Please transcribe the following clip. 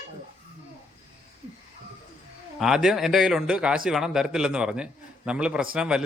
ആദ്യം എന്റെ കയ്യിലുണ്ട്, കാശ് വേണം, തരത്തില്ലെന്ന് പറഞ്ഞ് നമ്മൾ പ്രശ്നം.